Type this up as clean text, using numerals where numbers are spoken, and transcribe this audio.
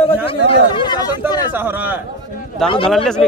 ध्यान नहीं दिया शासन तब ऐसा हो रहा है। दारू धड़ल्ले से।